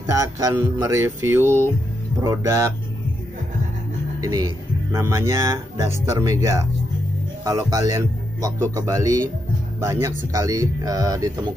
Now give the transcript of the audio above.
Kita akan mereview produk ini, namanya Daster Mega. Kalau kalian waktu ke Bali banyak sekali ditemukan.